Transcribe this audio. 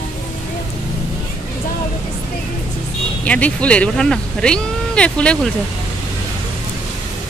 यहाँदेखि फुलहरू उठाउनु न, रिङ्गै फुलै फुल छ।